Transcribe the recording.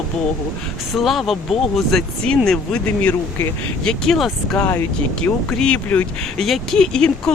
Богу, слава Богу за ці невидимі руки, які ласкають, які укріплюють, які інколи.